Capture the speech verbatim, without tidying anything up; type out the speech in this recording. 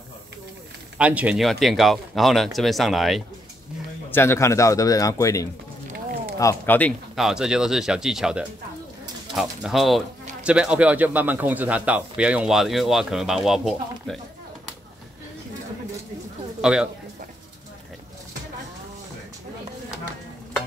安全情况垫高，然后呢这边上来，这样就看得到了，对不对？然后归零，好，搞定。好，这些都是小技巧的。好，然后这边 OK 就慢慢控制它倒，不要用挖的，因为挖可能把它挖破。对，OK。